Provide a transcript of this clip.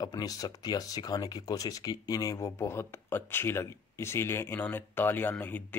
अपनी शक्तियां सिखाने की कोशिश की। इन्हें वो बहुत अच्छी लगी, इसीलिए इन्होंने तालियां नहीं।